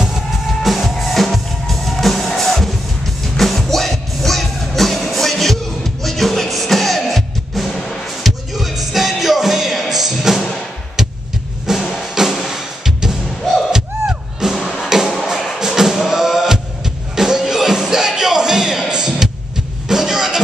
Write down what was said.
When you extend your hands, when you're in the